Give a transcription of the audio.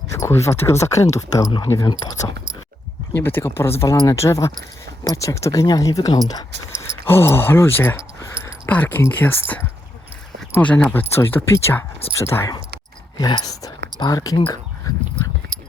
Kurwa, tylko zakrętów pełno, nie wiem po co. Niby tylko porozwalane drzewa. Patrzcie, jak to genialnie wygląda. O, ludzie, parking jest. Może nawet coś do picia sprzedają. Jest parking.